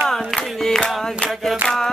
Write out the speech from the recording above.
Ramya.